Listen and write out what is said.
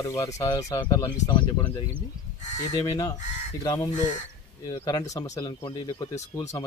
వారి సహకారాలు అందిస్తామని చెప్పడం జరిగింది. ఏదేమైనా ఈ గ్రామంలో కరెంటు సమస్యలు అనుకోండి, లేకపోతే స్కూల్ సమస్యలు.